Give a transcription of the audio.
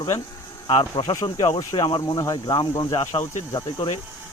আর প্রশাসনকে অবশ্যই আমার মনে হয় গ্রামগঞ্জে আসা উচিত, যাতে করে